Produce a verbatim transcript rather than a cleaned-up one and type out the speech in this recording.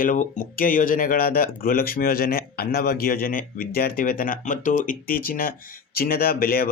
ಕೆಲವು ಮುಖ್ಯ ಯೋಜನೆಗಳಾದ ಗೃಹಲಕ್ಷ್ಮಿ ಯೋಜನೆ, ಅನ್ನಭಾಗ್ಯ ಯೋಜನೆ, ವಿದ್ಯಾರ್ಥಿ ವೇತನ ಮತ್ತು ಇತ್ತೀಚಿನ ಚಿನ್ನದ ಬೆಲೆಯ.